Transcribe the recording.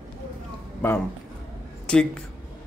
Bam. Click.